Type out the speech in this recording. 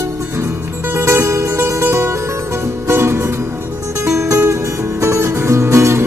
(no speech)